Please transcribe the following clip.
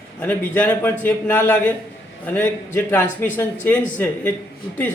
અને બીજાને પણ ચેપ ના લાગે અને જે ટ્રાન્સમિશન ચેન છે એ તૂટી.